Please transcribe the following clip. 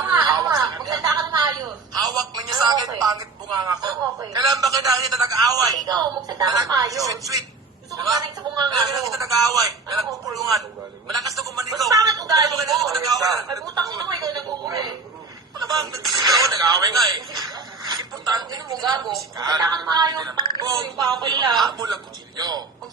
Hawak sa kanya. Magsalita ka na maayos. Hawak lang niya sa akin, pangit bunganga ko. Okay. Kailan ba kayo nakita nag-aaway? Ikaw, magsalita ka na maayos. Sweet, sweet. Gusto ko marinig sa bunganga mo. Kailan kita nag-aaway? Na nagpupulungan. Malakas na kumanigaw. Mas pangit ugali mo. Kailan ba kayo nakita nag-aaway? Ay, putang ina mo, ikaw nagmumura eh. Ano ba? Nagsisigaw, nag-aaway nga eh. Importante. Ina mo, gago. Magsalita ka na maayos. Tangina mo, yung bawal lang. Habol ang kutsilyo.